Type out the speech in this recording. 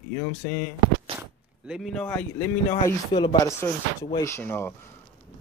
You know what I'm saying? Let me know how you feel about a certain situation or.